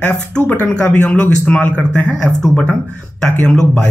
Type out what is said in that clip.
F2 button का भी हम लोग इस्तेमाल करते हैं, F2 button, ताकि हम लोग बाय।